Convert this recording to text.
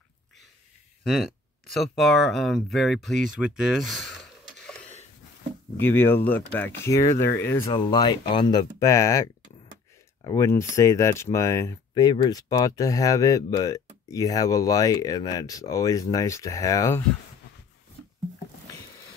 So far, I'm very pleased with this. Give you a look back here. There is a light on the back. I wouldn't say that's my favorite spot to have it, but you have a light and that's always nice to have.